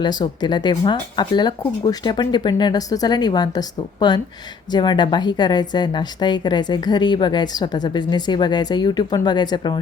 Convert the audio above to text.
आपल्या सोबतीला, तेव्हा आपल्याला खूप गोष्टी आपण डिपेंडंट असतो, चला निवांत असतो. पण जेव्हा डबाही करायचा आहे, नाश्ताही करायचा आहे, घरीही बघायचं, स्वतःचा बिझनेसही बघायचा आहे, यूट्यूब पण बघायचं आहे, प्रमोशन.